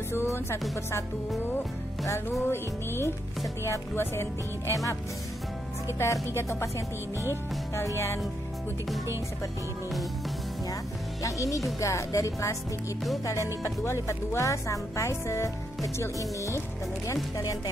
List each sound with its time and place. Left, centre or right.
0.1 s speech: left
2.4 s music: left
3.6 s speech: left
5.9 s speech: left
11.2 s speech: left